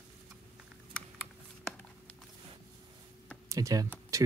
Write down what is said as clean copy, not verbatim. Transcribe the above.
Again, two.